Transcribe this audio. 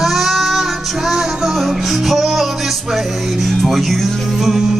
I travel all this way for you.